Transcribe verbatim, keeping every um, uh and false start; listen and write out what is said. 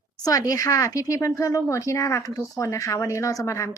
สวัสดีค่ะ พี่ๆเพื่อนๆลูกนัวที่น่ารักทุกๆคนนะคะ วันนี้เราจะมาทำ